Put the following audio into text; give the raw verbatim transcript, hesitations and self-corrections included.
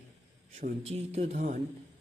সঞ্চিত ধন।